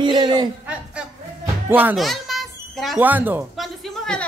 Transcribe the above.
Míreme. ¿Cuándo? ¿Cuándo? Cuando hicimos a la